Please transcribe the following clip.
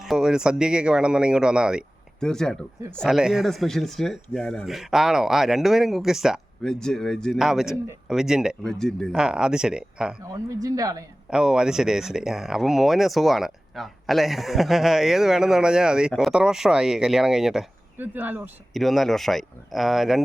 ഒരു സദ്യക്കൊക്കെ വേണമെന്നുണ്ടെങ്കിൽ ഇങ്ങോട്ട് വന്നാൽ മതി. തീർച്ചയായിട്ടും. അല്ലേ? സദ്യയുടെ സ്പെഷ്യലിസ്റ്റ് ഞാനാണ്. ആണോ? ആ, രണ്ടുപേരും കുക്കിസ്റ്റാ. വെജിന്. ആ, വെജിൻ്റെ. വെജിന്റെ. ആ, അത് ശരി. ആ. നോൺ വെജിന്റെ ആളെ ഞാൻ. ഓ, അത് ശരി, അത് ശരി. ആ, അപ്പം മോന് സുഖമാണ് അല്ലേ? ഏത് വേണമെന്ന് പറഞ്ഞാൽ മതി. എത്ര വർഷമായി കല്യാണം കഴിഞ്ഞിട്ട്? 24 വർഷം. 24 വർഷമായി. രണ്ട്.